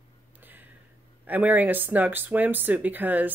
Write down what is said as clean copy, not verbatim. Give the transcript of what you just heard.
I'm wearing a snug swimsuit because